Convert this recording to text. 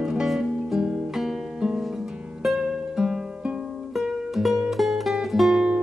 (no speech)